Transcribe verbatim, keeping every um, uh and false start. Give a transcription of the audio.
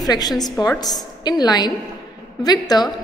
Refraction spots in line with the